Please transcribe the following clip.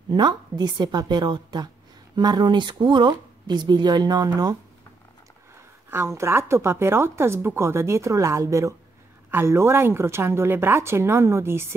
No, disse Paperotta. Marrone scuro? Bisbigliò il nonno. A un tratto Paperotta sbucò da dietro l'albero. Allora, incrociando le braccia, il nonno disse: